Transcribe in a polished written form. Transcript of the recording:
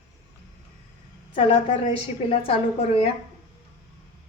चला तर रेसिपीला चालू करूया.